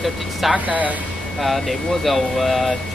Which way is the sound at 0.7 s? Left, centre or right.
Right.